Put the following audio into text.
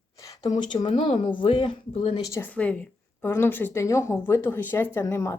Тому що в минулому ви були нещасливі. Повернувшись до нього, ви того щастя не матимете.